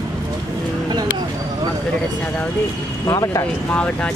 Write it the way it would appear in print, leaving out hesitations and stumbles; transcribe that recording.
மக்களிடத்தில், அதாவது மாவட்ட.